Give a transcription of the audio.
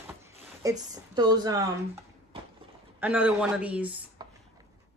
It's those, another one of these.